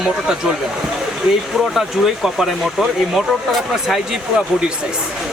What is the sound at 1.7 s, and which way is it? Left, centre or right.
Speech, centre.